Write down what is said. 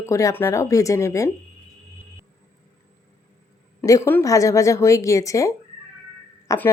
করে আপনারাও ভেজে নেবেন। দেখুন ভাজা ভাজা হয়ে গিয়েছে। আপনারা।